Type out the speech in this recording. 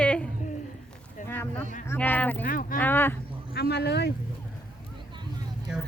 งามเนาะ งาม เอามา เอามาเลย แก้ว